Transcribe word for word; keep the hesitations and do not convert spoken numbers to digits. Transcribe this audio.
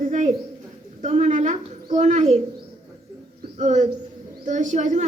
आहेत. तो म्हणाला, कोण आहे? तर शिवाजी.